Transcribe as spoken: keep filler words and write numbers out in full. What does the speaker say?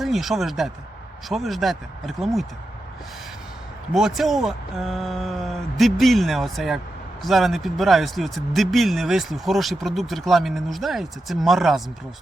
Ні, що ви ждете? Що ви ждете? Рекламуйте. Бо оце о, е, дебільне, оце, як зараз не підбираю слів, це дебільний вислів, хороший продукт в рекламі не нуждається, це маразм просто.